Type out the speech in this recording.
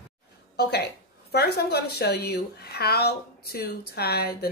Okay, first I'm going to show you how to tie the